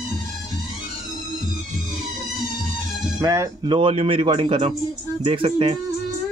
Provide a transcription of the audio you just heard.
मैं low volume में recording कर रहा हूँ, देख सकते हैं।